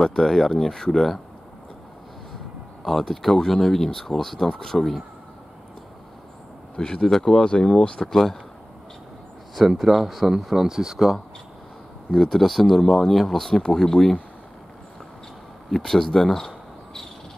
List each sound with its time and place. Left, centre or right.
0.0 s speech: centre
2.8 s speech: centre
6.8 s speech: centre
7.5 s speech: left
8.0 s speech: centre
9.7 s speech: centre
10.5 s speech: centre
12.1 s speech: centre
15.7 s speech: centre